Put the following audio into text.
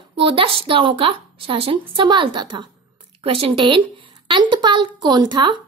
वो 10 गांवों का शासन संभालता था। क्वेश्चन 10, अंतपाल कौन था?